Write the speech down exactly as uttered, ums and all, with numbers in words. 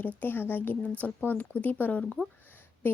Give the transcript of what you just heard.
ಇರುತ್ತೆ. ಹಾಗಾಗಿ ನಾನು ಸ್ವಲ್ಪ ಒಂದು ಕುದಿ ಬರೋವರೆಗೂ.